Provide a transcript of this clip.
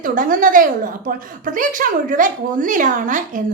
തുടങ്ങുന്നതേ ഉള്ളൂ. അപ്പോൾ പ്രതീക്ഷ മുഴുവൻ ഒന്നിലാണ് എന്ന്.